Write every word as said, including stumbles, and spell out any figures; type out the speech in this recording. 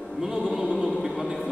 Много-много-много прикладных.